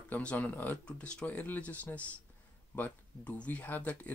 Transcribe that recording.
Comes down on earth to destroy irreligiousness. But do we have that